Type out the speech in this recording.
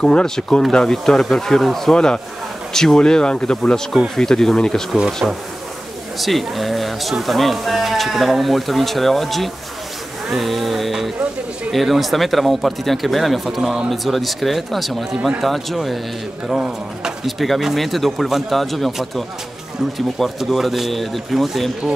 Comunale, seconda vittoria per Fiorenzuola, ci voleva anche dopo la sconfitta di domenica scorsa. Sì, assolutamente, ci tenevamo molto a vincere oggi e onestamente eravamo partiti anche bene, abbiamo fatto una mezz'ora discreta, siamo andati in vantaggio, però inspiegabilmente dopo il vantaggio abbiamo fatto l'ultimo quarto d'ora del primo tempo.